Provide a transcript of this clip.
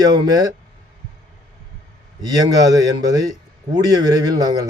இயங்காது என்பதை கூடிய விரைவில் நாங்கள்.